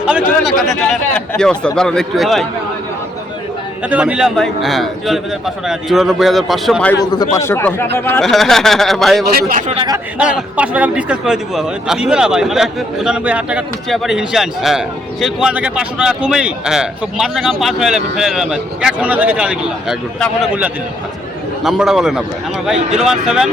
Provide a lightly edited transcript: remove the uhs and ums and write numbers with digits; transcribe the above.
আমি চলো না কাছে চলে। কি অবস্থা? দাঁড়ান একটু একটু। ভাই, এত নিলাম ভাই। 94,500 টাকা দিয়ে। 94,500, ভাই বলতেছে 500 কম। ভাই বলতেছে 500 টাকা, 500 টাকা আমি ডিসকাস করে দিব। এখন। তো দিবে না ভাই, মানে 95,000 টাকা কুষ্টিয়া বাড়ি হিংসা আনছি। সেই কুয়া থেকে 500 টাকা কমেই সব মাছ টাকা পাঁচ হয়ে ফেলে দিলাম ভাই। এক ঘন্টা থেকে চালিয়ে গেলাম। এক ঘন্টা। তারপরে গুল্লা দিল। নাম্বারটা বলেন আপনার। আমার ভাই 017।